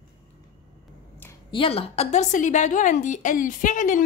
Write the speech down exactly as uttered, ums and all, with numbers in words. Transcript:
يلا الدرس اللي بعده عندي الفعل.